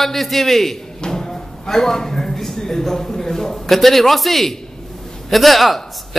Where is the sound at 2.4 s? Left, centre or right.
Centre.